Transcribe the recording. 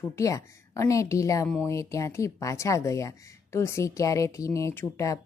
છૂટ્યા અને ઢીલા મોંએ ત્યાંથી પાછા ગયા. તુલસી ક્યારેથીને છૂટા.